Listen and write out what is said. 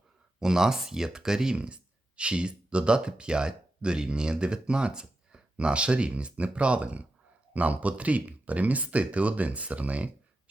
У нас є така рівність. 6 додати 5 дорівнює 19. Наша рівність неправильна. Нам потрібно перемістити один сірник.